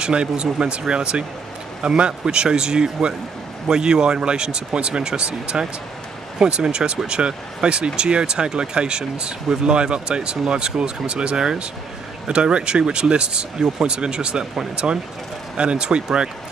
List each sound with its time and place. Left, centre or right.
0.0 s speech: right